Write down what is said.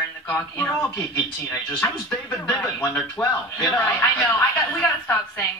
And the gog, you know. We're all geeky teenagers. Who's David Niven when they're 12? You know? Right. I know. We got to stop saying.